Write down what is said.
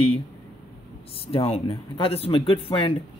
Stone. I got this from a good friend.